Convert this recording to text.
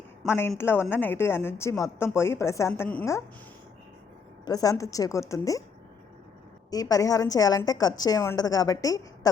మన ఇంట్లో ఉన్న నెగిటివ్ ఎనర్జీ మొత్తం పోయి ప్రశాంతత చేకూరుతుంది. ఈ పరిహారం చేయాలంటే ఖర్చు ఏమి ఉండదు కాబట్టి.